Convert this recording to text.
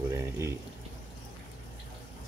Over there and eat.